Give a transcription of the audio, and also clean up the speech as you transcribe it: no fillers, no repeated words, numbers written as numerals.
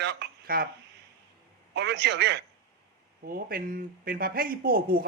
แล้ว ครับ มันเป็นเชือกเนี่ย โอ้เป็นผ้าแพรอีโป้ผูก